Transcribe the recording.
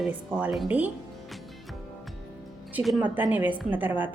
వేసుకోవాలండి. చికెన్ మొత్తాన్ని వేసుకున్న తర్వాత.